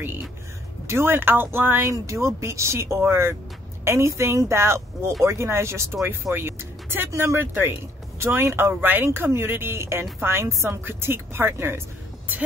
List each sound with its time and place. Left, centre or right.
0.8 s a woman's voice: right
1.9 s a woman's voice: right
7.1 s a woman's voice: right